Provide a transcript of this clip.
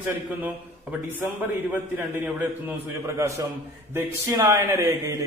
ചലിക്കുന്നു. അപ്പൊ ഡിസംബർ 22-ന് എവിടെ എത്തുന്നു സൂര്യപ്രകാശം? ദക്ഷിണായന രേഖയിൽ.